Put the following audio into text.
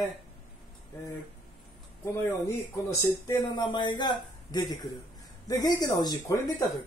このようにこの設定の名前が出てくる。で、元気なおじい、これ見たと。